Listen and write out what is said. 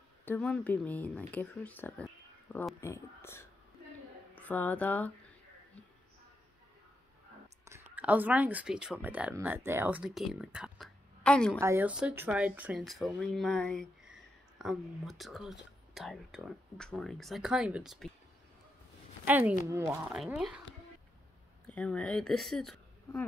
Don't want to be mean, I gave her a 7. Well, 8. Father. I was writing a speech for my dad on that day. I was making the cut. Anyway, I also tried transforming my, what's it called? Diary drawings. I can't even speak. Anyway, this is,